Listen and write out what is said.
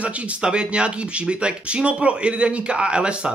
Začít stavět nějaký příbytek přímo pro Iridaníka a Elesa.